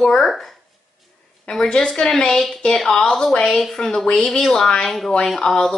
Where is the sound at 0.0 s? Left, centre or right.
Centre.